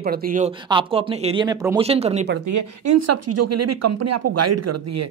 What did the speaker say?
पड़ती है, आपको अपने एरिया में प्रमोशन करनी पड़ती है। इन सब चीज़ों के लिए भी कंपनी आपको गाइड करती है।